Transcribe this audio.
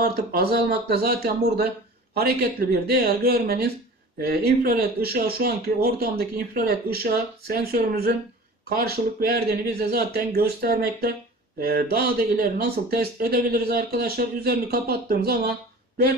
Artıp azalmakta. Zaten burada hareketli bir değer görmeniz infrared ışığa, şu anki ortamdaki infrared ışığa sensörümüzün karşılık verdiğini bize zaten göstermekte. Daha da ileri nasıl test edebiliriz arkadaşlar? Üzerini kapattığım zaman 4